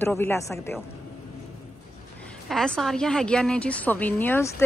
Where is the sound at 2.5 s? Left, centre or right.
Centre.